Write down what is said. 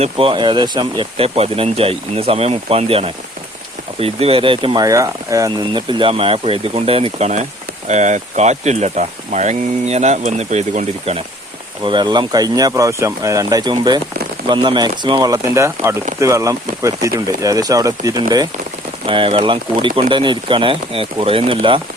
ഇന്നിപ്പോൾ ഏകദേശം 8:15. ഇന്ന് സമയം 30-ാം തീയതിയാണ്. അപ്പോൾ ഇതുവരെ ആയിട്ട് മഴ നിന്നിട്ടില്ല. മഴ പെയ്തുകൊണ്ടേ നിൽക്കാണ്. കാറ്റില്ല കേട്ടാ, മഴ ഇങ്ങനെ വന്ന് പെയ്തുകൊണ്ടിരിക്കുകയാണ്. അപ്പോൾ വെള്ളം കഴിഞ്ഞ പ്രാവശ്യം രണ്ടാഴ്ച മുമ്പേ വന്ന മാക്സിമം വെള്ളത്തിന്റെ അടുത്ത് വെള്ളം ഇപ്പോൾ എത്തിയിട്ടുണ്ട്. ഏകദേശം അവിടെ എത്തിയിട്ടുണ്ട്. വെള്ളം കൂടിക്കൊണ്ട് തന്നെ ഇരിക്കുകയാണ്, കുറയുന്നില്ല.